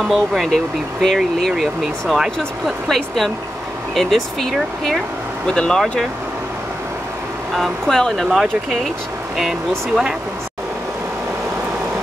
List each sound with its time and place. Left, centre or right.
0.0 s speech: centre
7.5 s speech: centre